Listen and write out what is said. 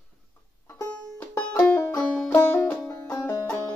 (no speech)